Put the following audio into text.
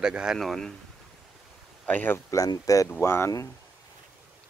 Daghanon, I have planted 1,